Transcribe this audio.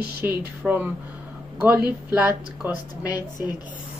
Shade from Goldiflat Cosmetics.